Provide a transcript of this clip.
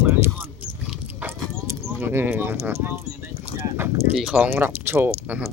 นี่นะฮะ ตีของรับโชคนะฮะ